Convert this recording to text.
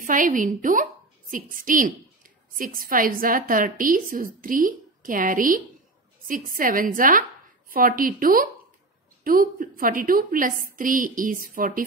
5 into 16. 6 5s are 30, so 3 carry. 6 7s are 42. 2, 42 plus 3 is 45.